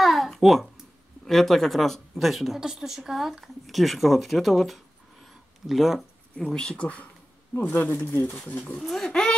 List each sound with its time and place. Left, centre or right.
0.0 s babbling: centre
1.2 s speech: centre
6.3 s speech: centre
7.7 s speech: left
8.5 s speech: left
8.8 s speech: centre